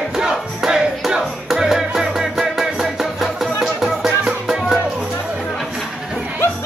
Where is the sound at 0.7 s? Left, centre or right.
Centre.